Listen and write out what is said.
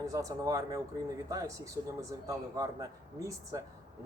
Організація "Нова армія України" вітає всіх. Сьогодні ми завітали в гарне місце.